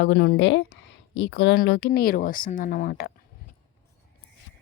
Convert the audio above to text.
నుండే ఈ కొలనులోకి నీరు వస్తుందన్నమాట.